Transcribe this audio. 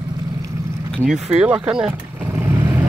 Can you feel that, can you?